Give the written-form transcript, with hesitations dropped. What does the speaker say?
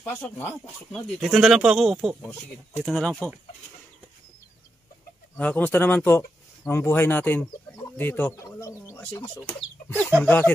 Pasok na dito. Dito na lang po ako, upo. O, sige. Dito na lang po. Kumusta naman po ang buhay natin dito? Walang asenso. Bakit?